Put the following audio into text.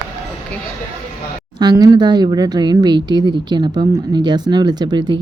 Okay. അങ്ങനെ ദാ ഇവിടെ ട്രെയിൻ വെയിറ്റ് ചെയ്തിരിക്കുകയാണ്. അപ്പം നിജാസിനെ വിളിച്ചപ്പോഴത്തേക്ക്.